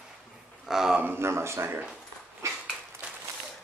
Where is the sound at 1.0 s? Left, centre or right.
Right.